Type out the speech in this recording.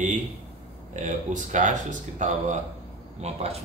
Os cachos, que tava uma parte.